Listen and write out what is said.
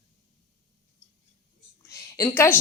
Він каже.